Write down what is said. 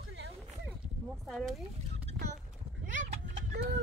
مختاروی؟